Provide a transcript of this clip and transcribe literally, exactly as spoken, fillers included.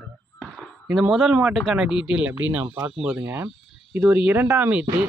இந்த முதல் மாட்டுக்கான டீட்டெயில் அப்படின்னு நாம் பார்க்கும்போதுங்க, இது ஒரு இரண்டாம் ஈத்து.